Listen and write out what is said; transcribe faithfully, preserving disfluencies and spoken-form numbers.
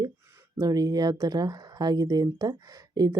ನೋಡಿ ಯಾವ ಥರ ಆಗಿದೆ ಅಂತ. ಇದು.